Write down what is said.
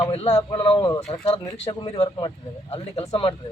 ಎಲ್ಲ ಆ್ಯಪ್ಗಳನ್ನ ನಾವು ಸರ್ಕಾರದ ನಿರೀಕ್ಷೆಗೂ ಮೀರಿ ವರ್ಕ್ ಮಾಡ್ತಿದ್ದೇವೆ, ಆಲ್ರೆಡಿ ಕೆಲಸ ಮಾಡ್ತಿದ್ದೇವೆ.